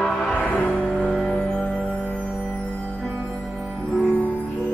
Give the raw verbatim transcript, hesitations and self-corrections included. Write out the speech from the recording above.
(no speech)